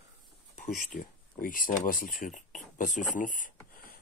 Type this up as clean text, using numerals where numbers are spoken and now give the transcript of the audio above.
Push diyor. Bu ikisine basıyorsunuz.